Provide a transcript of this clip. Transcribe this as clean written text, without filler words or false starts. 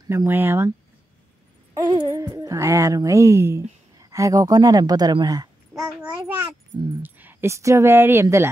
Namu ayabang? Ayarung ai. Ha, coconut em potar ma ha. Coconut. Strawberry em tela.